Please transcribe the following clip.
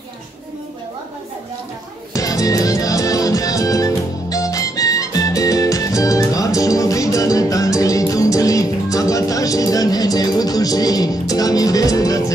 ბავშვობიდან ტანკლი ტუნკლი აბატაში და ნენე უტუში.